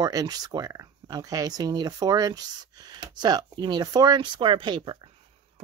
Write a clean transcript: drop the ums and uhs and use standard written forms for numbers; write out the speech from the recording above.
Inch square. Okay, so you need a 4-inch, square paper.